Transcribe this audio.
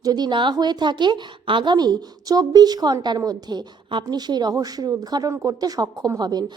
যদি না হয়ে থাকে, আগামী 24 ঘন্টার মধ্যে আপনি সেই রহস্যের উদ্ঘাটন করতে সক্ষম হবেন।